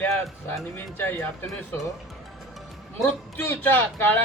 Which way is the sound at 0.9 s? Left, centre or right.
Left.